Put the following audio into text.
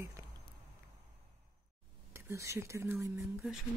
Taip esu šiek tiek nelaiminga šiuo.